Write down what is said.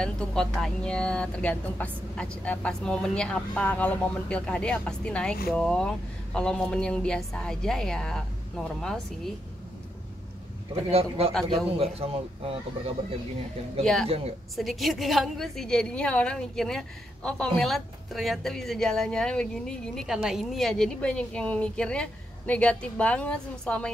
Tergantung kotanya, tergantung pas momennya apa. Kalau momen pilkada ya pasti naik dong. Kalau momen yang biasa aja ya normal sih. Tapi tergantung kota jauhnya. Nggak sama kabar-kabar kayak begini? Ganggu Ya, kerjaan nggak? Sedikit keganggu sih, jadinya orang mikirnya, oh Pamela ternyata bisa jalan-jalan begini gini karena ini ya. Jadi banyak yang mikirnya negatif banget selama.